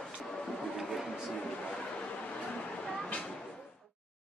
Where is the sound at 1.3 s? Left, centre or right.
Left.